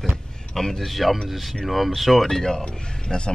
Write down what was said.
I'm just, you know, I'm a show it to y'all. That's how.